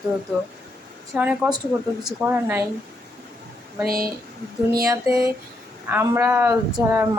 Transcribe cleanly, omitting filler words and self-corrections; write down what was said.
হতো। সে অনেক কষ্ট করতো, কিছু করার নাই। মানে দুনিয়াতে আমরা যারা।